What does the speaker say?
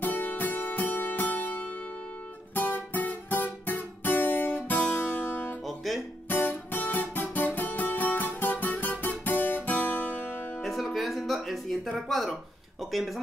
Ok. Eso es lo que viene siendo el siguiente recuadro. Ok, empezamos.